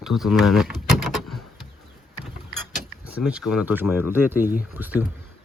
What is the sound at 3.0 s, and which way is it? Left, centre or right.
Speech, centre.